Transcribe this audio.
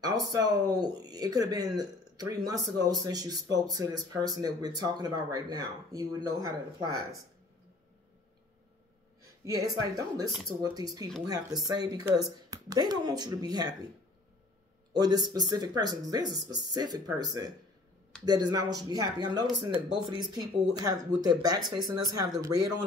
Also, it could have been 3 months ago since you spoke to this person that we're talking about right now. You would know how that applies. Yeah, it's like, don't listen to what these people have to say because they don't want you to be happy. Or this specific person, because there's a specific person that does not want you to be happy. I'm noticing that both of these people have, with their backs facing us, have the red on.